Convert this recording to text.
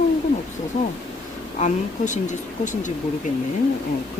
건 없어서 암컷인지 수컷인지 모르겠는.